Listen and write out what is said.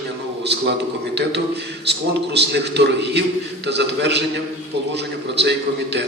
Нового складу комітету з конкурсних торгів та затвердження положення про цей комітет.